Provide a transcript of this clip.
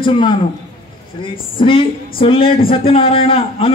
Shri Solleti Satyanarayana Anu.